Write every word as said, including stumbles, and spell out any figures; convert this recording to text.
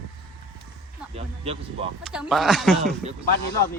เดี๋ยวเดี๋ยวกูสิบอก มันจะมี ป้า เออเดี๋ยวกู บ้านนี้รอบนี้